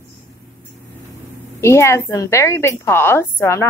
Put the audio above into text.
He has some very big paws, so I'm not